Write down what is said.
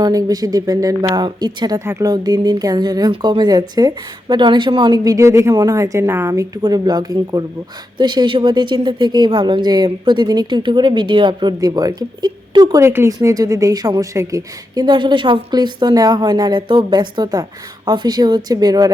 অনেক বেশি ডিপেন্ডেন্ট বা ইচ্ছাটা থাকলেও দিন দিন কেন যেন কমে যাচ্ছে। বাট অনেক সময় অনেক ভিডিও দেখে মনে হয় যে না, আমি একটু করে ব্লগিং করব। তো সেই সুবাদে চিন্তা থেকেই ভাবলাম যে প্রতিদিন একটু একটু করে ভিডিও আপলোড দিব আর কি। একটু করে ক্লিপস নিয়ে যদি দেই সমস্যা কি, কিন্তু আসলে সব ক্লিপস তো নেওয়া হয় না, আর এত ব্যস্ততা অফিসে হচ্ছে বেরোয়ার।